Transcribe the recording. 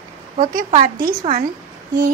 Okay, for this one you